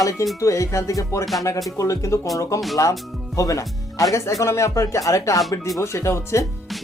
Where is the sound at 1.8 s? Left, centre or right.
Left.